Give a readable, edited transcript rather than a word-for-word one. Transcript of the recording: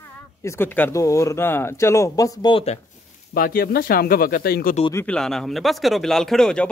इसको कर दो और ना चलो बस बहुत है, बाकी अब ना शाम का वक्त है, इनको दूध भी पिलाना हमने। बस करो बिलाल, खड़े हो जाओ।